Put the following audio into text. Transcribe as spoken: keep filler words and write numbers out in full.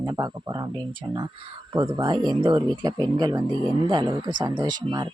என்ன பார்க்க போகிறோம் அப்படின்னு சொன்னால், பொதுவாக எந்த ஒரு வீட்டில் பெண்கள் வந்து எந்த அளவுக்கு சந்தோஷமாக.